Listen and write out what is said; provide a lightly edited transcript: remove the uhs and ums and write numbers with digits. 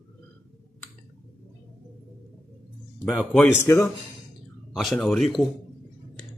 بقى كويس كده عشان اوريكم.